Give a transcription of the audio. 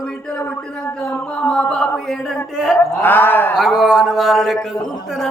బిడ్డలు పుట్టినాక అమ్మ మా బాబు ఏడంటే అగో అనువారు లెక్క చూస్తాను.